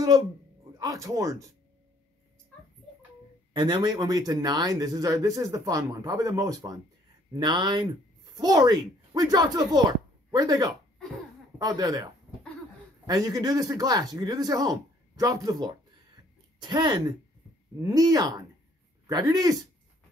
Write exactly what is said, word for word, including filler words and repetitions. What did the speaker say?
Little ox horns. And then we, when we get to nine, this is our, this is the fun one, probably the most fun. Nine, fluorine. We drop to the floor. Where'd they go? Oh, there they are. And you can do this in class. You can do this at home. Drop to the floor. Ten, neon. Grab your knees.